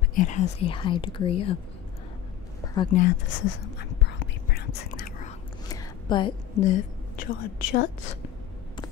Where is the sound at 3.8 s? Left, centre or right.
Left.